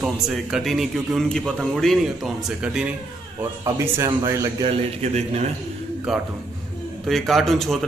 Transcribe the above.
तो हमसे कटी नहीं, क्योंकि उनकी पतंग उड़ी नहीं तो हमसे कटी नहीं। और अभी सैम भाई लग गया लेट के देखने में कार्टून। तो ये कार्टून छोड़।